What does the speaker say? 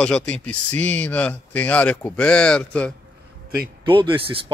Já tem piscina, tem área coberta, tem todo esse espaço.